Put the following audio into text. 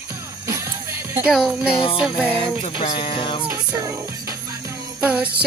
Don't mess around. Mess around. For